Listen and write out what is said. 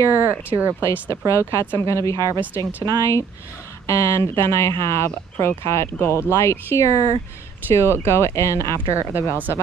Here to replace the ProCuts I'm going to be harvesting tonight. And then I have ProCut Gold Light here to go in after the Bells of